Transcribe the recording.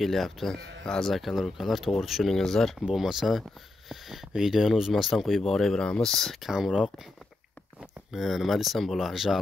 Kelyapti. Aziz akalar, ukalar, to'g'ri tushuningizlar. Bo'lmasa videoni uzmasdan qo'yib boraveramiz. Kamroq nima desam bo'ladi.